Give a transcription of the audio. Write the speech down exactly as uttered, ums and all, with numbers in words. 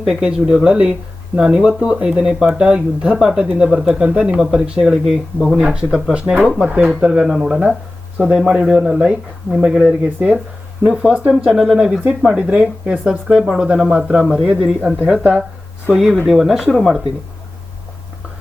Package ವಿಡಿಯೋಗಳಲ್ಲಿ ನಾನಿವತ್ತು ಐದನೇ ಪಾಠ ಯುದ್ಧ ಪಾಠದಿಂದ ಬರ್ತಕ್ಕಂಥ ನಿಮ್ಮ ಪರೀಕ್ಷೆಗಳಿಗೆ ಬಹು ನಿರೀಕ್ಷಿತ ಪ್ರಶ್ನೆಗಳು ಮತ್ತು ಉತ್ತರಗಳನ್ನ ನೋಡೋಣ. ಸೊ ದಯಮಾಡಿ ವಿಡಿಯೋನ ಲೈಕ್, ನಿಮ್ಮ ಗೆಳೆಯರಿಗೆ ಶೇರ್. ನೀವು ಫಸ್ಟ್ ಟೈಮ್ ಚಾನಲನ್ನು ವಿಸಿಟ್ ಮಾಡಿದರೆ ಸಬ್ಸ್ಕ್ರೈಬ್ ಮಾಡೋದನ್ನು ಮಾತ್ರ ಮರೆಯದಿರಿ ಅಂತ ಹೇಳ್ತಾ, ಸೊ ಈ ವಿಡಿಯೋವನ್ನು ಶುರು ಮಾಡ್ತೀನಿ.